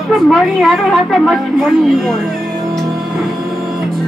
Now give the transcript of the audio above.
The money, I don't have that much money anymore.